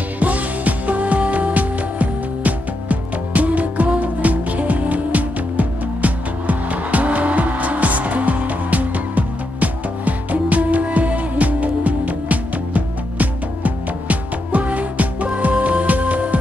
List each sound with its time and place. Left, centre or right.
0.2 s music: right